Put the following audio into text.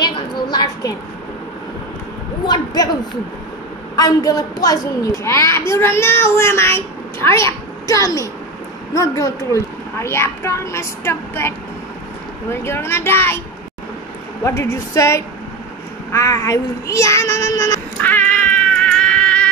Bacon soup, large can. What bacon soup? I'm gonna poison you. Shut up, you don't know who am I. Hurry up, tell me. Not gonna tell you. Hurry up, tell me, stupid. Well, you're gonna die. What did you say? I will. Yeah, no, no, no, no. Ah!